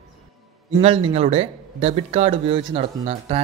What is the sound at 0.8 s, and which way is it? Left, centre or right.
Speech, centre.